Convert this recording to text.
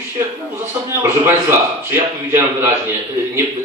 Uzasadniało. Proszę Państwa, czy ja powiedziałem wyraźnie, nie,